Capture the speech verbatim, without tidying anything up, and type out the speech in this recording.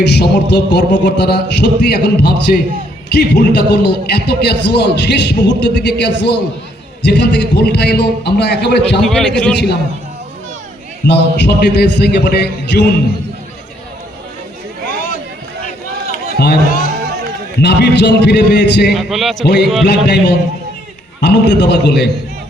সমর্থক কর্মকর্তারা সত্যি এখন ভাবছে কি ভুলটা করলো, এত ক্যাজুয়াল, শেষ মুহূর্তের দিকে ক্যাজুয়াল, যেখান থেকে গোলটা এলো আমরা একেবারে চ্যাম্পিয়নের কাছে ছিলাম না। সন্নিতেশ সিং এবারে জুন আর নাবির জল ফিরে পেয়েছে ওই ব্ল্যাক ডায়মন্ড আনন্দের দেওয়া গোলে।